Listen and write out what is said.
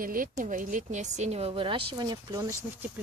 Летнего и летне-осеннего выращивания в пленочных теплицах.